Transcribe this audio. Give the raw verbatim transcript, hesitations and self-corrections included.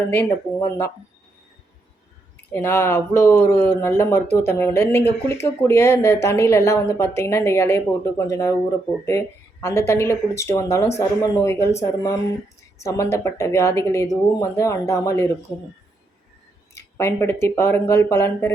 இந்த புங்கம் தான். ஏன்னா அவ்வளோ ஒரு நல்ல மருத்துவத்தன்மை கொண்டது. நீங்கள் குளிக்கக்கூடிய இந்த தண்ணியிலெல்லாம் வந்து பார்த்திங்கன்னா இந்த இலைய போட்டு கொஞ்ச நேரம் ஊற போட்டு அந்த தண்ணியில் குளிச்சுட்டு வந்தாலும் சரும நோய்கள், சருமம் சம்மந்தப்பட்ட வியாதிகள் எதுவும் வந்து அண்டாமல் இருக்கும். பயன்படுத்தி பாருங்கள், பலன் பெறு.